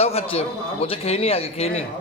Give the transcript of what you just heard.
খাচ্ছে, বলছে খেয়ে নি আগে, খেয়ে নি।